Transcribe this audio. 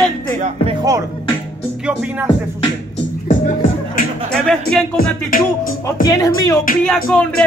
Ya, mejor, ¿qué opinas de sus lentes? ¿Te ves bien con actitud o tienes miopía con